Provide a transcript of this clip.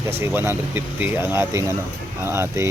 Kasi 150 ang ating ano, ang ating